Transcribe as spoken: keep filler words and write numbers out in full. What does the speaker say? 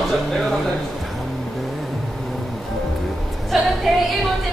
저는 대일본제.